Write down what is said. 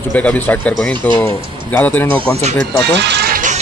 सुबह का भी स्टार्ट कर को ही तो ज़्यादातर इन्होंने कॉन्सेंट्रेट था तो।